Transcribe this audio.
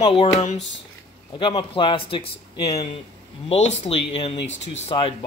My worms, I got my plastics in, mostly in these two side